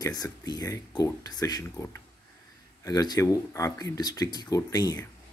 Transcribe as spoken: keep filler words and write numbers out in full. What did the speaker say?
कह सकती है court, session court, अगरचे वो आपके डिस्ट्रिक्ट की कोर्ट नहीं है।